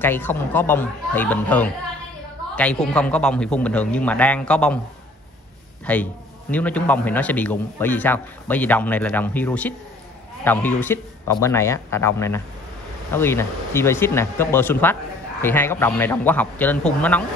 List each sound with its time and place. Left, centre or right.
0.0 s a man's voice: centre
5.9 s a man's voice: centre